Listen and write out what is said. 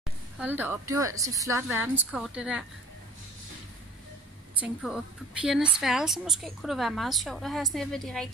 Hold da op, det var altså et flot verdenskort, det der. Tænk på, på pigernes værelse måske kunne det være meget sjovt at have sådan et ved de rigtige.